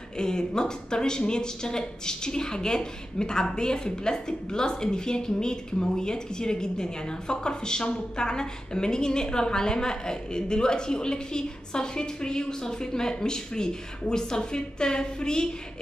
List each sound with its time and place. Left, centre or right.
0.2 s speech: left